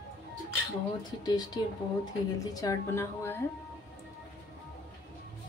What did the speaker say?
बहुत ही टेस्टी और बहुत ही हेल्दी चाट बना हुआ है।